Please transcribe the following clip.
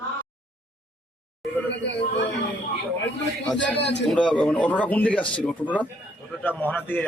আচ্ছা, তোমরা মানে অটোটা কোন দিকে আসছিল? টোটোটা? টোটোটা মোহনার দিকে।